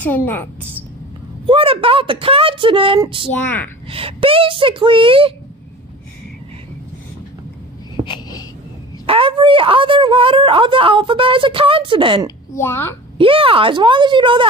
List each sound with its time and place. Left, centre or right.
0.0 s a woman's voice: centre
1.4 s speech: right
3.3 s a woman's voice: centre
3.8 s speech: right
8.0 s wheeze: centre
9.0 s speech: right
12.5 s a woman's voice: centre
13.2 s speech: right